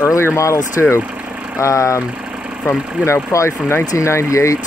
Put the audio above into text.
Earlier models too, from, you know, probably from 1998.